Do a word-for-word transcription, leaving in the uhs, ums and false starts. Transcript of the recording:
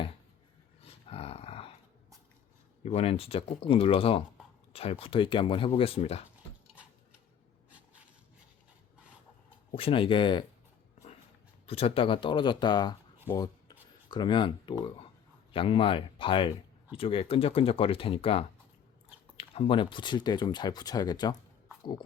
아, 이번엔 진짜 꾹꾹 눌러서 잘 붙어있게 한번 해보겠습니다. 혹시나 이게 붙였다가 떨어졌다 뭐 그러면 또 양말, 발 이쪽에 끈적끈적 거릴 테니까 한 번에 붙일 때 좀 잘 붙여야겠죠? 꾹.